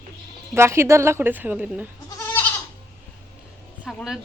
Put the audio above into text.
বাকি দল্লা করে ছাগলের না। ছাগলের।